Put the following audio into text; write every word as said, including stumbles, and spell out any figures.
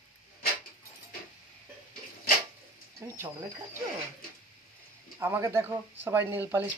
তুমি চকলেট খাচ্ছ? আমাকে দেখো সবাই নেল পালিশ।